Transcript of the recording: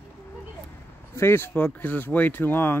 Facebook because it's way too long.